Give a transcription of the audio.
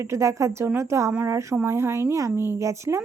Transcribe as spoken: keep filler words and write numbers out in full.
একটু দেখার জন্য। তো আমার আর সময় হয়নি, আমি গেছিলাম।